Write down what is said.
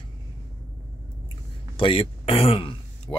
طيب.